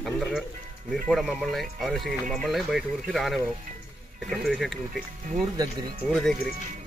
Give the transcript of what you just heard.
అందరూ మీరు కూడా మమ్మల్ని ఆలోచించి మమ్మల్ని బయట ఊరికి రానివ్వరు. ఇక్కడ పేషెంట్లు ఉంటే ఊరు దగ్గర.